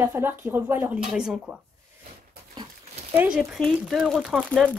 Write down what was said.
Va falloir qu'ils revoient leur livraison, quoi. Et j'ai pris 2,39 €